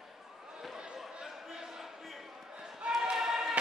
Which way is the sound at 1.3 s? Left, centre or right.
Centre.